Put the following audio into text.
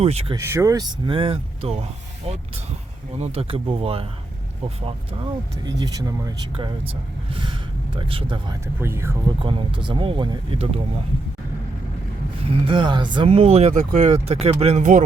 Ручка, щось не то. От воно таке буває. По факту. А от і дівчина мене чекаються. Так що давайте, поїхав виконувати замовлення і додому. Да, замовлення таке, блін, вор.